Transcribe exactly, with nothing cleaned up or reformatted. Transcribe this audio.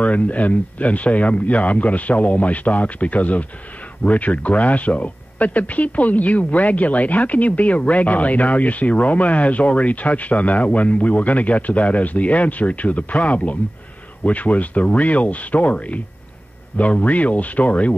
And, and, and saying, I'm, yeah, I'm gonna sell all my stocks because of Richard Grasso. But the people you regulate, how can you be a regulator? Uh, now, you see, Roma has already touched on that when we were gonna get to that as the answer to the problem, which was the real story. The real story.